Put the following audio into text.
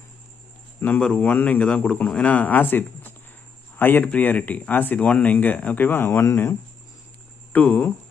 Number 1 இங்கே தான் கொடுக்கணும். ஏன்னா acid higher priority, acid 1 இங்கே. ஓகேவா? 1 2.